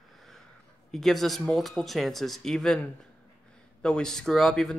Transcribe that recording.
He gives us multiple chances, even though we screw up, even